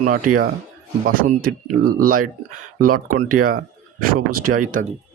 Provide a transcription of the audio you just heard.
টিয়া, বাসন্তী লাইট, লটকন টিয়া, সবুজ টিয়া ইত্যাদি।